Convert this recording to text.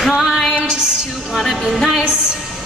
Rhyme just to wanna be nice.